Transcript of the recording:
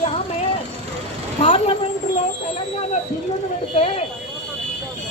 ఆమె పార్లమెంటులో తెలంగాణ బిల్లును పెడితే.